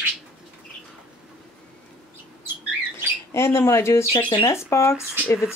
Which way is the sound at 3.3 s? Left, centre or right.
Left.